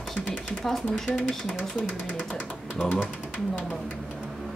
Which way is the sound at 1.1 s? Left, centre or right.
Left.